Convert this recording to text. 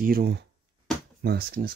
Zero mask in this.